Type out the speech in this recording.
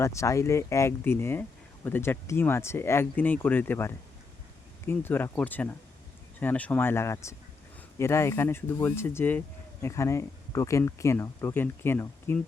ওরা চাইলে একদিনে ওদের যা টিম আছে একদিনেই করে দিতে পারে, কিন্তু ওরা করছে না, সেখানে সময় লাগাচ্ছে। এরা এখানে শুধু বলছে যে এখানে টোকেন কেনো, টোকেন কেনো, কিন্তু।